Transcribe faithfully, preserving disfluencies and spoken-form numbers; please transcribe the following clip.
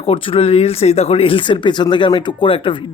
করছিল রিলস। এই দেখো, রিলসের পেছন থেকে আমি একটু করে একটা ভিডিও।